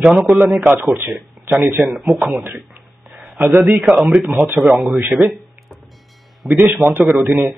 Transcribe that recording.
জনকল্যাণে কাজ করছে, জানিয়েছেন মুখ্যমন্ত্রী। আজাদি কা অমৃত মহোৎসবের অঙ্গ হিসেবে বিদেশ মন্ত্রকের অধীনে।